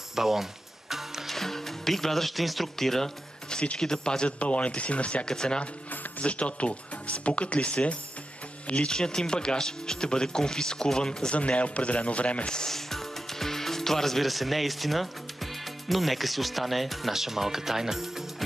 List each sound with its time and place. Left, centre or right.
0.1 s music: centre
1.3 s speech: centre
4.4 s speech: left
5.2 s speech: centre
5.9 s speech: left
8.8 s speech: centre
12.5 s speech: centre